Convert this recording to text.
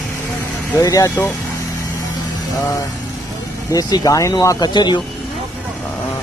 જોઈ રહ્યા છો, દેશી ઘાણીનું આ કચરિયું.